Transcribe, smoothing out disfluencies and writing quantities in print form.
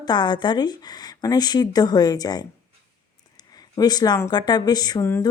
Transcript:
তাড়াতাড়ি মানে সিদ্ধ হয়ে যায়। বেশ লঙ্কাটা বেশ সুন্দর।